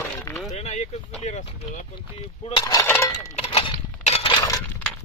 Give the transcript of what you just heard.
ते ना एकच लेअर असते त्याचा, पण ती पुढं.